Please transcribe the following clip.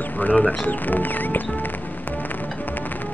I know that says walking.